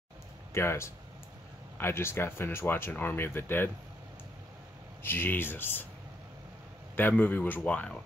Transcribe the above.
Guys, I just got finished watching Army of the Dead. Jesus. That movie was wild.